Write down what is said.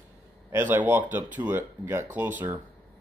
As I walked up to it and got closer,